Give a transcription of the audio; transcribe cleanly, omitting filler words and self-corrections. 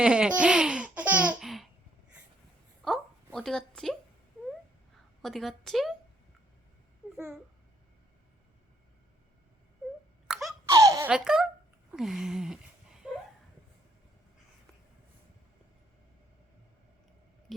어? 어디 갔지? 어디 갔지? 알까?